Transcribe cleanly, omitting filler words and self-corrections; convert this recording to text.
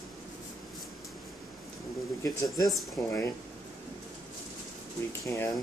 When we get to this point, we can